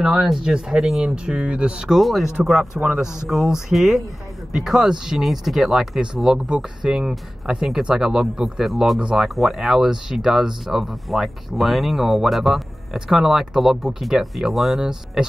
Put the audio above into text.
Shaniah's just heading into the school. I just took her up to one of the schools here because she needs to get like this logbook thing. I think it's like a logbook that logs like what hours she does of like learning or whatever. It's kind of like the logbook you get for your learners. It's